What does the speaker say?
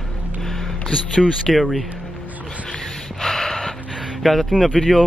This is too scary. Guys, I think the video